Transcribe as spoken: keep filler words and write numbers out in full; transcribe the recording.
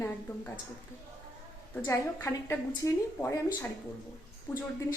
একদম কাজ করতে। তো যাই হোক, খানিকটা গুছিয়ে নিই, পরে আমি শাড়ি পরবো পুজোর দিন।